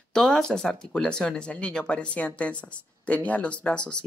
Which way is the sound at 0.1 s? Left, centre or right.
Centre.